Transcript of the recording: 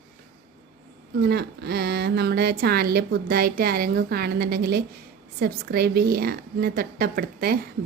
ഇങ്ങനെ നമ്മുടെ ചാനൽ പുതുതായിട്ട് ആരെങ്കിലും കാണുന്നുണ്ടെങ്കിൽ സബ്സ്ക്രൈബ് ചെയ്യുക. പിന്നെ തൊട്ടപ്പുറത്തെ.